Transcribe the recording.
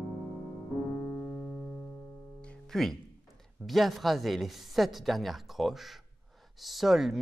Puis, bien phraser les 7 dernières croches, Sol,